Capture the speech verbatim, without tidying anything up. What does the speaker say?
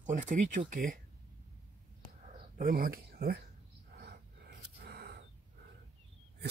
Con este bicho que es, lo vemos aquí, ¿lo ves?